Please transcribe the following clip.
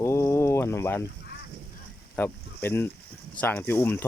โอ้น้ำหวาน ครับเป็นสร้างที่อุ้ม